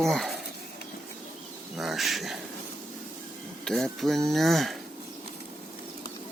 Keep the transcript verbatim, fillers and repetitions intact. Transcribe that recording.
Наші утеплення.